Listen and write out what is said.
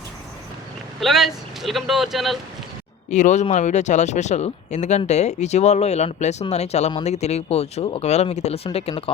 Hello guys, welcome to our channel. ఈరోజు మన video చాలా స్పెషల్, ఎందుకంటే విజయవాడలో ఇలాంటి ప్లేస్ ఉందని చాలా మందికి తెలియకపోవచ్చు. ఒకవేళ మీకు తెలుసుంటే కింద.